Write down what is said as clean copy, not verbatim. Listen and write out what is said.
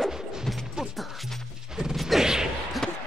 おっと。